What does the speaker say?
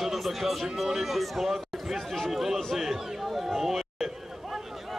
Jednom da kažem, ima oni koji polako pristižu, dolaze. Ovo je